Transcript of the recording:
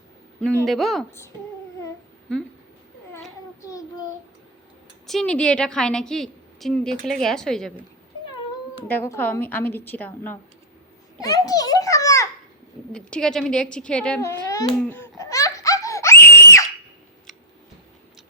নুন দেবো? হুম, চিনি দিয়ে এটা খায় নাকি? চিনি দিয়ে খেলে গ্যাস হয়ে যাবে। দেখো খাও, আমি আমি দিচ্ছি, দাও নাও। ঠিক আছে, আমি দেখছি খেয়ে এটা।